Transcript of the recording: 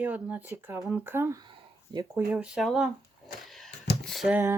Є одна цікавинка, яку я взяла. Це